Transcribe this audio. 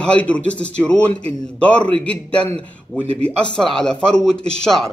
هيدروتستوستيرون الضار جدا واللي بيأثر على فروة الشعر.